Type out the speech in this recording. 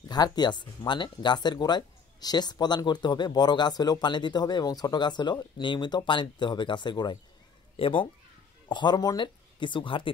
ঘাটতি আছে, মানে গাছের গোড়ায় সেচ প্রদান করতে হবে। বড় গাছ হলেও পানি দিতে হবে এবং ছোট গাছ হলেও নিয়মিত পানি দিতে হবে গাছের গোড়ায়, এবং হরমোনের কিছু ঘাটতি।